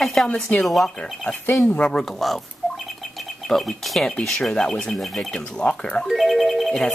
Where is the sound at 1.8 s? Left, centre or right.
Centre.